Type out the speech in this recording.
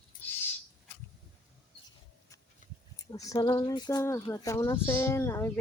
আসসালামু আলাইকুম, আপনারা কেমন আছেন? আমি।